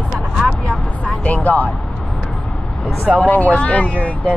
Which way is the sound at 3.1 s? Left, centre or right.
Left.